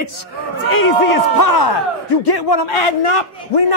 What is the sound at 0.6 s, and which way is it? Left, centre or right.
Speech, left.